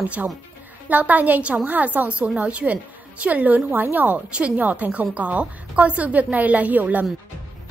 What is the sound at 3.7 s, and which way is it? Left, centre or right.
A woman's voice, right.